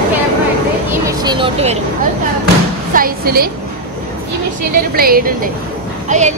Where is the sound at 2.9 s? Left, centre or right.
Right.